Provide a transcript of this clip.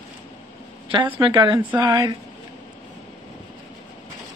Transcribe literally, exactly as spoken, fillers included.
Jasmine got inside.